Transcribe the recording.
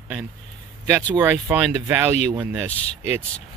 And that's where I find the value in this. It's